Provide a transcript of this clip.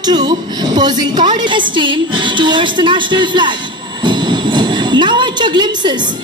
Troop posing cordial esteem towards the national flag. Now at your glimpses.